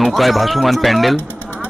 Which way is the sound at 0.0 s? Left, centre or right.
Centre.